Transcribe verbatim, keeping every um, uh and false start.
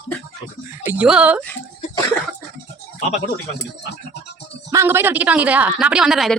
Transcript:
ஐயோ. பாப்பா கூட ஒரு டிக்கெட் வாங்கி. அம்மா, அங்க போயிட்டு ஒரு டிக்கெட் வாங்கிடுறியா? நான் அப்படியே வந்துடுறேன். இதை.